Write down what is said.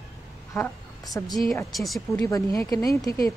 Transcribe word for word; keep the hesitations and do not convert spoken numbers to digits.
हाँ, सब्जी अच्छे से पूरी बनी है कि नहीं, ठीक है।